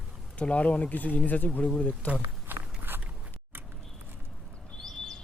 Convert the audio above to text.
চলো, আরও অনেক কিছু জিনিস আছে, ঘুরে ঘুরে দেখতে হবে।